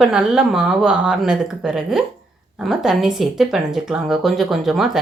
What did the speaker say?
இப்போ நல்லா மாவு ஆறுனதுக்கு பிறகு நம்ம தண்ணி சேர்த்து பிணைஞ்சிக்கலாங்க. கொஞ்சம் கொஞ்சமாக.